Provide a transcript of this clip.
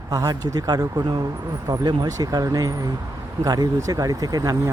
পাহাড় যদি কারো কোনো প্রবলেম হয় সে কারণে এই গাড়ি রয়েছে, গাড়ি থেকে নামিয়ে।